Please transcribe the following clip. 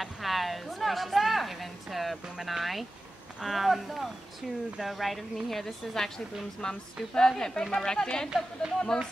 Has graciously given to Boom and I. To the right of me here, this is actually Boom's mom's stupa that Boom erected. Most